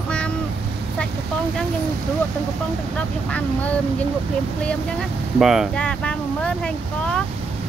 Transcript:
បានសាច់កំប៉ុងអញ្ចឹងយើងលក់ទាំងកំប៉ុងទាំងដបយើងបាន10000យើងលក់ភ្លាមភ្លាមអញ្ចឹងណា បាទ ចាបាន10000ហើយអង្គ។